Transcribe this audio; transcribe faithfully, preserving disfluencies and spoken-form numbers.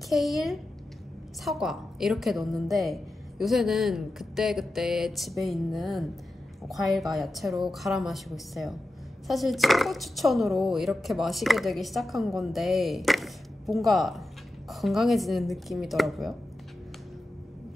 케일, 사과 이렇게 넣는데 요새는 그때그때 집에 있는 과일과 야채로 갈아 마시고 있어요. 사실 친구 추천으로 이렇게 마시게 되기 시작한 건데 뭔가 건강해지는 느낌이더라고요.